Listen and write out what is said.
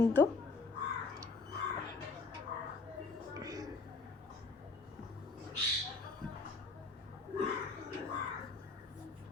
কিন্তু।